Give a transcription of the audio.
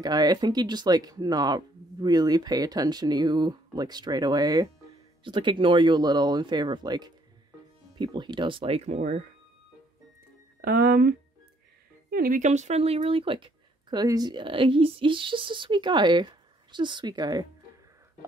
Guy. I think he'd just, like, not really pay attention to you, like, straight away. Just, like, ignore you a little in favor of, like, people he does like more. Yeah, and he becomes friendly really quick. Because he's just a sweet guy. Just a sweet guy.